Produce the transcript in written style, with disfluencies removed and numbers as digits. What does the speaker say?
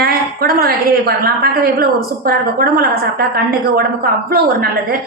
குடமிளகா கிரேவி பாருங்களா, பார்க்கவே எவ்வளோ ஒரு சூப்பராக இருக்கும். குடமிளகா சாப்பிட்டா கண்ணுக்கு உடம்புக்கு அவ்வளோ ஒரு நல்லது.